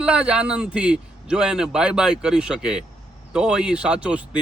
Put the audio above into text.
જ આનંદથી જો એને બાય બાય કરી શકે તો એ સાચો.